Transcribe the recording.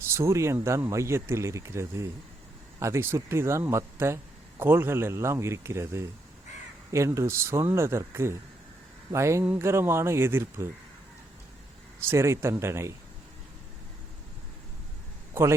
சூரியன் தான் மையத்தில் இருக்கிறது, அதை சுற்றிதான் மற்ற கோள்கள் எல்லாம் இருக்கிறது என்று சொன்னதற்கு பயங்கரமான எதிர்ப்பு, சிறை தண்டனை, கொலை.